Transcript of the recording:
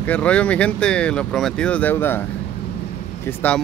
Qué rollo, mi gente, lo prometido es deuda. Aquí estamos.